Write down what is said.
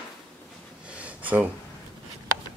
So.